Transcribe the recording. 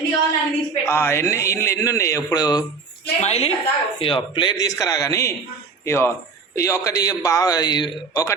ఎన్ని కావాలి అన్ని తీసి పెట్టు. ఎన్ని ఇంట్లో ఎన్ని ఉన్నాయి ఇప్పుడు? స్మైలీ, ఇగో ప్లేట్ తీసుకురా. కానీ ఇగో ఈ ఒకటి బాగా ఒకటి.